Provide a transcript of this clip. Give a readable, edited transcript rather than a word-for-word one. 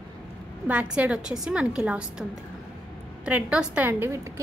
Back side వచ్చేసి మనకి ఇలా వస్తుంది. థ్రెడ్ వస్తాయండి వీటికి.